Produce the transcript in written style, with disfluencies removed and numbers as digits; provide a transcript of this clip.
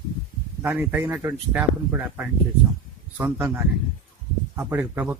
దానికి తగినటువంటి స్టాఫ్ను కూడా అపాయింట్ చేశాం సొంతంగానే. అప్పటికి ప్రభుత్వం.